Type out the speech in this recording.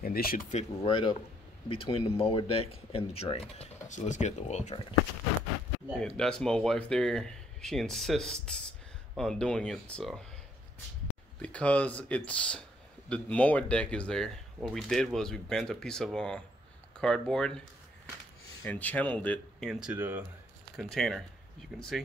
And this should fit right up between the mower deck and the drain. So let's get the oil drained. Yeah, that's my wife there. She insists on doing it. So because it's the mower deck is there, what we did was we bent a piece of cardboard and channeled it into the container, as you can see.